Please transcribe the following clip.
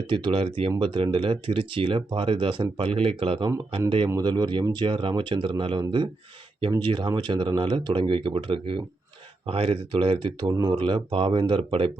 1982 திருச்சியில் பாரதிதாசன் பல்கலைக்கழகம் அன்றைய முதல்வர் எம்ஜிஆர் ராமச்சந்திரனால் வந்து எம்ஜி ராமச்சந்திரனால் தொடங்கி வைக்கப்பட்டிருக்கு. 1990 பாவேந்தர் படைப்பு.